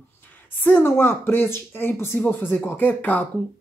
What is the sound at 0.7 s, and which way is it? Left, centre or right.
A woman's voice, left.